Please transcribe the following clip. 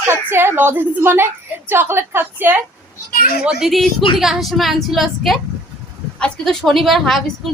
খাচ্ছে, লজেন্স মানে চকলেট খাচ্ছে। ও দিদি স্কুল থেকে আসার সময় আনছিল আজকে। আজকে তো শনিবার, হাফ স্কুল।